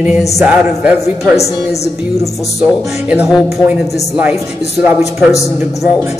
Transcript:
Inside of every person is a beautiful soul, and the whole point of this life is to allow each person to grow.